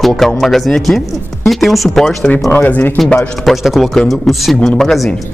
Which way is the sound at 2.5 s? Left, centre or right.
Left.